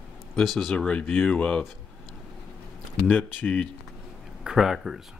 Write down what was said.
This is a review of Nipche crackers.